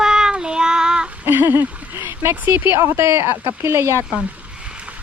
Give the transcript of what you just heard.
Léa. แม็กซี่พี่ออกเตกับพี่เลยาก่อน。